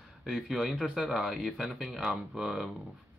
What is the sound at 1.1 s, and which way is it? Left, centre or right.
Speech, centre.